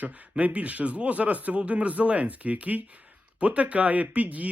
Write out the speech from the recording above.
Найбільше зло зараз — це Володимир Зеленський, який потакає, під'їв.